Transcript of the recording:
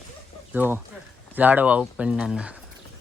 જો ઝાડવા ઉપરના.